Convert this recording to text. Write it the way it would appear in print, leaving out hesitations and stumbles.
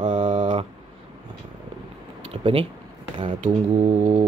apa ni? Tunggu.